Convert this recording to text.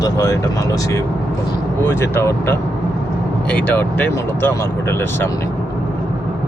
হয় এটা মালয়েশিয়া। ওই যে টাওয়ারটা, এই টাওয়ারটাই মূলত আমার হোটেলের সামনে।